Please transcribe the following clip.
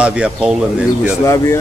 Poland, and Yugoslavia.